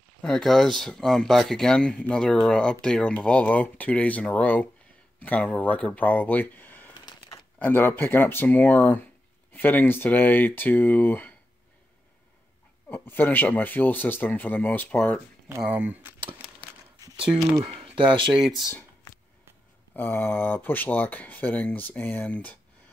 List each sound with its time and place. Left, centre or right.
0.2 s speech: centre; by 11.3 s left
12.9 s speech: left
15.7 s speech: right
17.2 s speech: centre
20.0 s speech: left